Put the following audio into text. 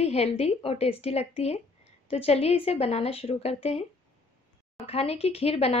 Healthy और tasty लगती है। तो चलिए इसे बनाना शुरू करते हैं। मखाने की खीर बनाने।